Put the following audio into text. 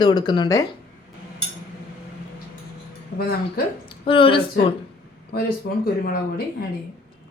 കൊടുക്കുന്നുണ്ട്. അപ്പോൾ നമുക്ക് ഒരു സ്പൂൺ. ഒരു സ്പൂൺ കുരുമുളക് പൊടി ആഡ് ചെയ്യും.